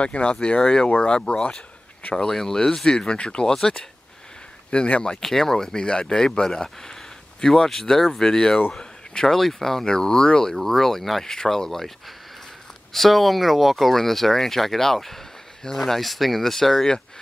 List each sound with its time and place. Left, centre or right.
0.0 s speech: left
4.6 s speech: left
5.2 s speech: centre
10.5 s speech: centre
12.9 s speech: centre